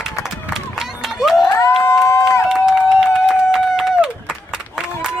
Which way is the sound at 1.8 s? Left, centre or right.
Left.